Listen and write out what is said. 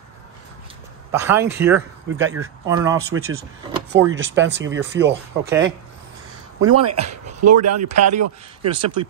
Behind here, we've got your on and off switches for your dispensing of your fuel, okay? When you want to lower down your patio, you're going to simply